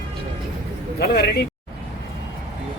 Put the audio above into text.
झालं का रेडी?